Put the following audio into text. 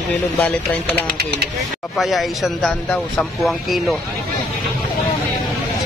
Kilo, bale 30 lang ang kilo. Papaya ay 100 daw, 10 ang kilo.